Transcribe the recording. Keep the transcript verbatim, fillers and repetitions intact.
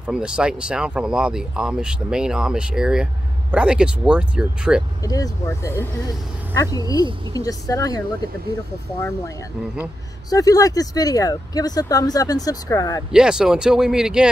From the sight and sound from a lot of the Amish, the main Amish area. But I think it's worth your trip. It is worth it. And, and it, after you eat, you can just sit out here and look at the beautiful farmland. Mm-hmm. So if you like this video, give us a thumbs up and subscribe. Yeah, so until we meet again.